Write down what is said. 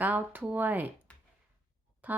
9ถ้วย